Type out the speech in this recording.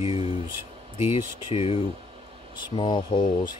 Use these two small holes.